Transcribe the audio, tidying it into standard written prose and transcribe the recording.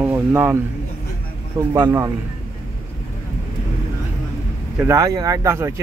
ននភូមិបាណន់ចដាយើងអាចដោះស្បែក។